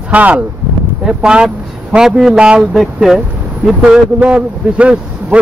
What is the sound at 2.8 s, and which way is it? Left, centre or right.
Speech, centre.